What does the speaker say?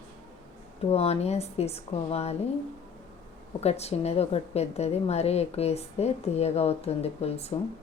2 onions తీసుకోవాలి. ఒకటి చిన్నది, ఒకటి పెద్దది. మరీ ఎక్కువ వేస్తే తీయగా అవుతుంది పులుసు.